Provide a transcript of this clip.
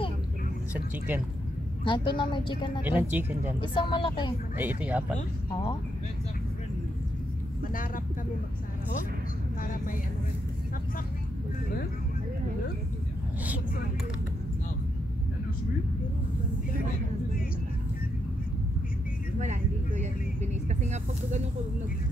Isang chicken. Ito na, may chicken na to. Ilang chicken dyan? Isang malaki. Eh, ito yung apat. Oo. Manarap kami magsarap. Para may ano rin. Sap, sap. Wala, hindi ko yan pinis. Kasi nga pag ganun ko, nag